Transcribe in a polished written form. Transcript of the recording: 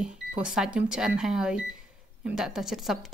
ព្រោះសាច់ខ្ញុំឆ្អិនហើយខ្ញុំដាក់តែ70។